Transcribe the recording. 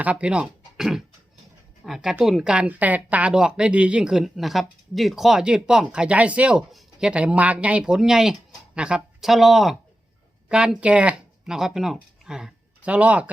ครับพี่น้อง กระตุ้นการแตกตาดอกได้ดียิ่งขึ้นนะครับ ยืดข้อยืดป้องขยายเซลล์เฮ็ดให้หมากใหญ่ผลใหญ่นะครับชะลอ การแก่นะครับพี่น้อง ชะลอ